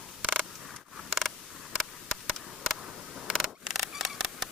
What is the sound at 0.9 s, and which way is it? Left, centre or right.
Creak, centre.